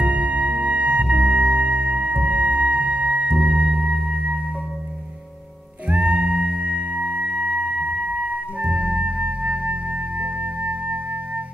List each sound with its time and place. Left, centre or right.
0.0 s music: right
5.9 s music: right